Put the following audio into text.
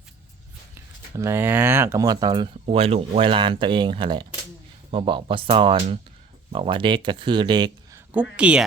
ແລ້ວก็มัวแต่อวยลูกอวยหลานตัวเองหั้นแหละ บ่บอกบ่สอน บอกว่าเด็กก็คือเด็ก กูเกลียด